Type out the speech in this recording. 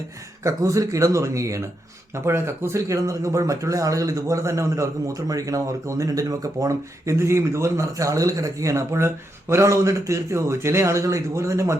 കക്കൂസിൽ കിടന്നുറങ്ങുകയാണ്. അപ്പോൾ കക്കൂസിൽ കിടന്നുറങ്ങുമ്പോൾ മറ്റുള്ള ആളുകൾ ഇതുപോലെ തന്നെ വന്നിട്ട് അവർക്ക് മൂത്രം ഒഴിക്കണം, അവർക്ക് ഒന്നിനും രണ്ടിനുമൊക്കെ പോകണം, എന്ത് ചെയ്യും? ഇതുപോലെ നിറച്ച ആളുകൾ കിടക്കുകയാണ്. അപ്പോൾ ഒരാൾ വന്നിട്ട് തീർച്ചയായും ചില ആളുകൾ ഇതുപോലെ തന്നെ.